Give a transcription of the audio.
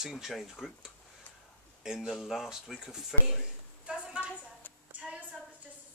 Scene Change Group in the last week of February. Doesn't matter. Tell yourself it's just a